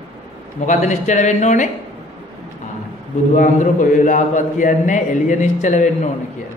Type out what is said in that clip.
මොකද්ද නිශ්චල වෙන්න ඕනේ? බුදුහාමුදුරුවෝ කොයි වෙලාවකවත් කියන්නේ එළිය නිශ්චල වෙන්න ඕනේ කියලා.